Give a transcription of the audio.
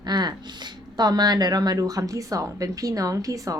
ต่อมาเดี๋ยวเรามาดูคำที่สองเป็นพี่น้องที่สอง